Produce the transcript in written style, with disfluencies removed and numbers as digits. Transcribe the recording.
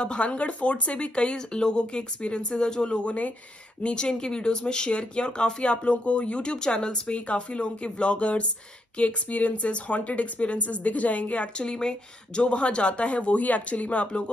Bhangarh fort से भी कई लोगों के एक्सपीरियंसेस है जो लोगों ने नीचे इनकी वीडियोस में शेयर किया, और काफ़ी आप लोगों को यूट्यूब चैनल्स पे ही काफ़ी लोगों के व्लॉगर्स के experiences, haunted experiences दिख जाएंगे। एक्चुअली में जो वहाँ जाता है वो ही एक्चुअली में आप लोगों को।